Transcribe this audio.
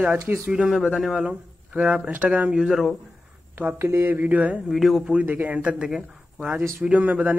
आज की इस वीडियो में बताने वाला हूँ, अगर आप इंस्टाग्राम यूज़र हो तो आपके लिए ये वीडियो है, वीडियो को पूरी देखें, एंड तक देखें। और आज इस वीडियो में बताने